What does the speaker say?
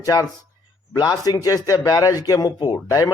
Chance. Blasting చేస్తే బ్యారేజ్కే ముప్పు. Diamond.